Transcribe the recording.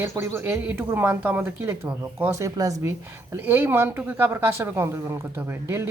এইটুকুর মান তো আমাদের কী লিখতে পারবো? কস এ প্লাস বি। তাহলে এই মানটুকুকে আবার কার সাপেক্ষে অন্তর্করণ করতে হবে? ডেল।